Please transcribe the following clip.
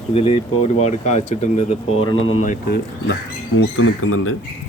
ഇതിൽ ഇപ്പോൾ ഒരുപാട് കായ്ച്ചിട്ടുണ്ട്. ഇത് ഒരെണ്ണം നന്നായിട്ട് മൂത്ത് നിൽക്കുന്നുണ്ട്.